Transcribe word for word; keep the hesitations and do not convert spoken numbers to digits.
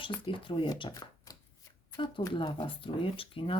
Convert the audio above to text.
Wszystkich trójeczek. Co tu dla Was, trójeczki, na